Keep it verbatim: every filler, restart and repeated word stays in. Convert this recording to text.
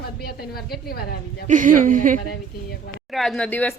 બે ત્રણ વાર, કેટલી વાર આવી જાય? એક વાર આવી હતી, એક વાર. આજનો દિવસ.